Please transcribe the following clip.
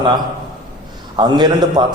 அங்கிருந்து.